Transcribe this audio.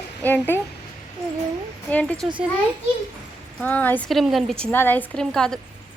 ఏంటి ఏంటి చూసేది? ఐస్ క్రీమ్ కనిపించింది. అది ఐస్ క్రీమ్ కాదు.